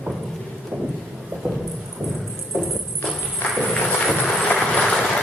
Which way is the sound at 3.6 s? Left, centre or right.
Centre.